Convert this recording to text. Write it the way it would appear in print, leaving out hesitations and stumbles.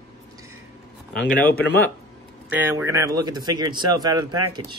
I'm going to open them up, and we're going to have a look at the figure itself out of the package.